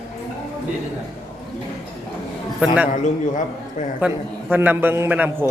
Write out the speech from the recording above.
เพิ่น ถามหาลุงอยู่ครับ ไปหา เพิ่นนำเบิ่งแม่น้ำโข